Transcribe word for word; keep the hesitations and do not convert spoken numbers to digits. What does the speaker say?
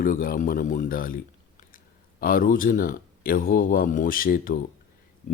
మనముండాలి. ఆ రోజున యెహోవా మోషేతో.